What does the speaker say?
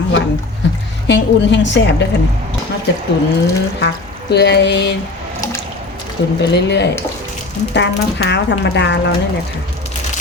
วัน แห้งอุ่นแห้งแซ่บด้วยค่ะ เราจะตุ๋นผักเปื่อย ตุ๋นไปเรื่อยๆ น้ำตาลมะพร้าวธรรมดาเรานี่แหละค่ะ